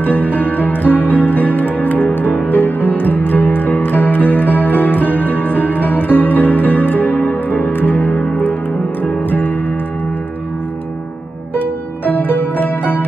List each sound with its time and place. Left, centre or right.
0.0 s music: left
11.5 s pizzicato: left